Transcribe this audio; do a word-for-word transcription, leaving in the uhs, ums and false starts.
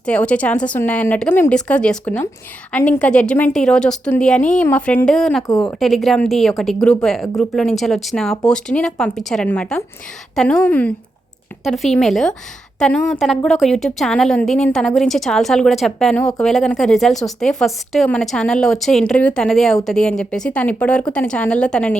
వచ్చే ఛాన్సెస్ ఉన్నాయన్నట్టుగా మేము డిస్కస్ చేసుకున్నాం. అండ్ ఇంకా జడ్జిమెంట్ ఈరోజు వస్తుంది అని మా ఫ్రెండ్ నాకు టెలిగ్రామ్ది ఒకటి గ్రూప్ గ్రూప్లో నుంచి వచ్చిన ఆ పోస్ట్ని నాకు పంపించారనమాట. తను తను ఫీమేల్, తను తనకు కూడా ఒక యూట్యూబ్ ఛానల్ ఉంది. నేను తన గురించి చాలాసార్లు కూడా చెప్పాను, ఒకవేళ కనుక రిజల్ట్స్ వస్తే ఫస్ట్ మన ఛానల్లో వచ్చే ఇంటర్వ్యూ తనదే అవుతుంది అని చెప్పేసి. తను ఇప్పటివరకు తన ఛానల్లో తన.